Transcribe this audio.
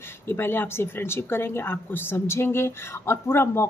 ये पहले आपसे फ्रेंडशिप करेंगे, आपको समझेंगे और पूरा मौका।